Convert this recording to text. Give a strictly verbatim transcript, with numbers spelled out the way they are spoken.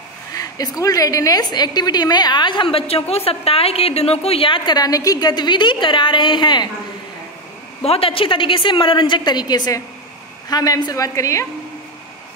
School readiness activity में आज हम बच्चों को सप्ताह के दिनों को याद कराने की गतिविधि करा रहे हैं, बहुत अच्छे तरीके से, मनोरंजक तरीके से। हाँ मैम, शुरुआत करिए।